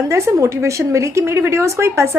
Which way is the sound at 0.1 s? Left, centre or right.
Right.